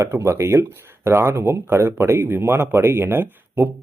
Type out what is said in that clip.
வகையில் இராணுவம், கடற்படை, விமானப்படை என